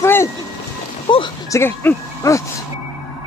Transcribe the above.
Sige.